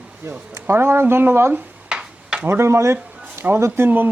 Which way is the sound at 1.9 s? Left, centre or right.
Centre.